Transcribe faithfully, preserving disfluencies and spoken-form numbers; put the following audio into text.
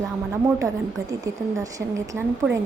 आम्हाला मोठा गणपती. तिथून दर्शन घेतलं आणि पुढे.